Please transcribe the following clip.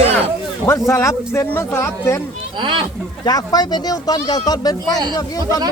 มันสลับเส้นมันสลับเส้น จากไฟเป็นนิวตันจากตอนเป็นไฟเลือกนิวตัน